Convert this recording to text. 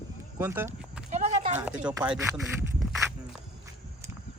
कोणतं? हे बघा. हा, त्याच्यावर पाय देतो ना मी.